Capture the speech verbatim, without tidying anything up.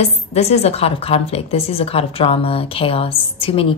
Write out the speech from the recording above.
This, this is a card of conflict. This is a card of drama, chaos, too many.